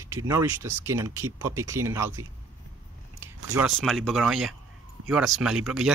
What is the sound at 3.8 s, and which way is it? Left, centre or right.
Speech, centre.